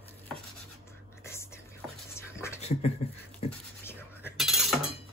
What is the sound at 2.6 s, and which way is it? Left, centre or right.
Beatboxing, left.